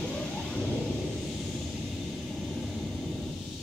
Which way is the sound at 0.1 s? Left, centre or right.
Centre.